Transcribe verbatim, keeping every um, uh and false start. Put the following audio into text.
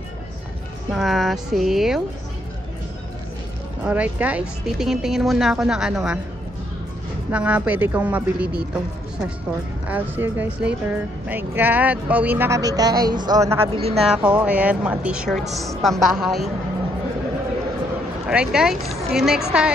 Mga sale. Alright guys, titingin-tingin muna ako ng ano ah. Na nga pwede kong mabili dito sa store. I'll see you guys later. My God, pauwi na kami guys. Oh, nakabili na ako. Ayan, mga t-shirts, pambahay. Alright guys, see you next time.